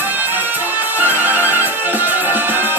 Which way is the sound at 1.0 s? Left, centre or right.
Right.